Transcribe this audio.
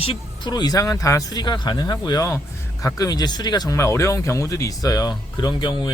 90% 이상은 다 수리가 가능하고요. 가끔 이제 수리가 정말 어려운 경우들이 있어요. 그런 경우에.